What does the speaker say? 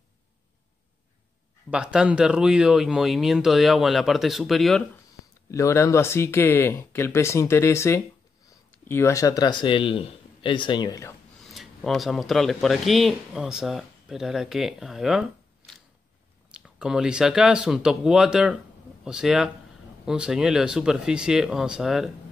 Bastante ruido y movimiento de agua en la parte superior, logrando así que el pez se interese y vaya tras el señuelo. Vamos a mostrarles por aquí. Vamos a esperar a que... Ahí va. Como le hice acá, es un top water, o sea, un señuelo de superficie. Vamos a ver.